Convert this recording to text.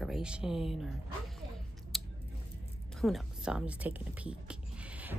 Decoration or who knows. So I'm just taking a peek.